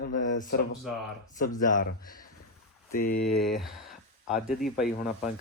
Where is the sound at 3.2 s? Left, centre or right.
Centre.